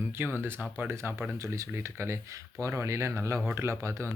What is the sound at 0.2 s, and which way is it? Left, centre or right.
Speech, right.